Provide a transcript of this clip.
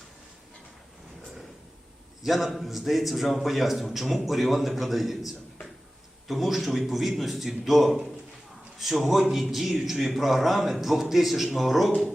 Я, здається, вже вам пояснював, чому Оріон не продається. Тому що у відповідності до сьогодні діючої програми 2000 року.